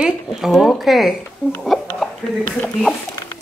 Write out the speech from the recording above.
Okay. For the cookies.